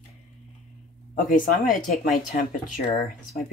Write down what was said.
Okay, so I'm going to take my temperature. This might be